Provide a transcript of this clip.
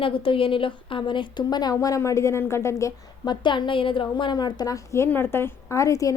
ಏನಾಗುತ್ತೋ ಏನಿಲ್ಲೋ, ಆ ಮನೆ ತುಂಬಾ ಅವಮಾನ ಮಾಡಿದೆ ನನ್ನ ಗಂಡನಿಗೆ, ಮತ್ತೆ ಅಣ್ಣ ಏನಾದರೂ ಅವಮಾನ ಮಾಡ್ತಾನ, ಏನು ಮಾಡ್ತಾನೆ ಆ ರೀತಿ.